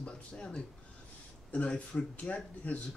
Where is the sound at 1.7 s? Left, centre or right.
Left.